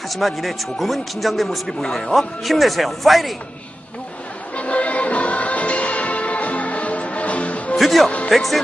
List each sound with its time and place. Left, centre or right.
0.1 s a man's voice: centre
4.6 s music: left
7.7 s music: centre
8.3 s a man's voice: centre